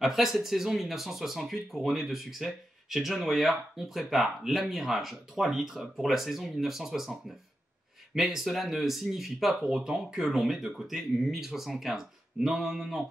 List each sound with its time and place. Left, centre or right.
0.0 s speech: centre